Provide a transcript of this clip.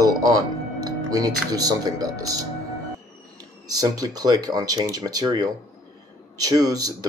On. We need to do something about this. Simply click on Change Material, choose the